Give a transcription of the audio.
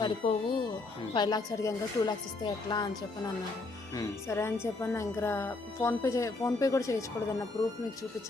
సరిపోవు, 5 lakhs అడిగాం కదా, 2 lakhs ఇస్తే ఎట్లా అని చెప్పని అన్నారు. సరే అని చెప్పని ఇంకా ఫోన్పే కూడా చేయించుకోలేదన్న, ప్రూఫ్ మీకు చూపించాను.